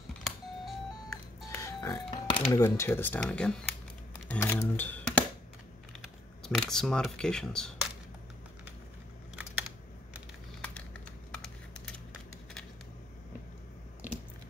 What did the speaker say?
Alright, I'm gonna go ahead and tear this down again, and let's make some modifications.